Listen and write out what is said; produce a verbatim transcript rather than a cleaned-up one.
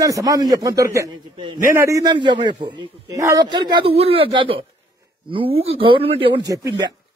దానికి సమాధానం చెప్పు అంతవరకే. నేను అడిగిన దానికి చెప్పు. నా ఒక్కరికి కాదు, ఊరిలో కాదు. నువ్వు గవర్నమెంట్ ఏమని చెప్పిందా?